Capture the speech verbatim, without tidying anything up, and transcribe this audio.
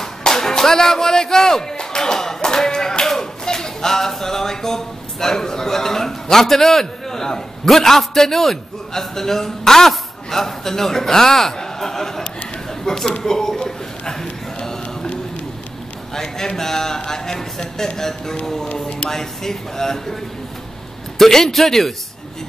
Assalamualaikum. Assalamualaikum. Dan good afternoon. Afternoon. Good afternoon. Good afternoon. Af. Afternoon. Ah. Um, I am uh, I am excited uh, to myself uh, To introduce.